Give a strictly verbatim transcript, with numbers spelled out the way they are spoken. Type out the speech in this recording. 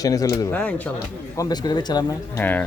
চলে যাবো। হ্যাঁ, ইনশাল্লাহ, কম বেশ করে বেচছিলাম না। হ্যাঁ।